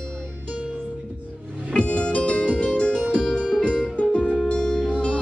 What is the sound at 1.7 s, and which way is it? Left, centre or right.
Music, left.